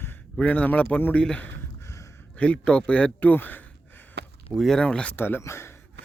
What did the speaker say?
ഇവിടെയാണ് നമ്മളെ പൊന്മുടിയിൽ hill top, ഏറ്റവും ഉയരമുള്ള സ്ഥലം.